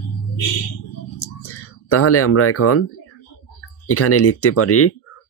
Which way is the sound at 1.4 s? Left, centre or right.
Left.